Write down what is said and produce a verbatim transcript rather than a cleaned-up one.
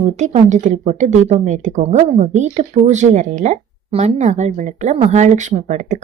ஊற்றி பஞ்சுத்திரி போட்டு தீபம் ஏற்றிக்கோங்க. உங்கள் வீட்டு பூஜை அறையில் மண் அகல் விளக்கில் மகாலட்சுமி படத்துக்கு.